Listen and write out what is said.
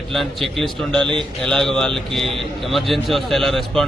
ఎట్లాంటి check list ఉండాలి, ఎలాగ వాళ్ళకి ఎమర్జెన్సీ వస్తే ఎలా రెస్పాండ్.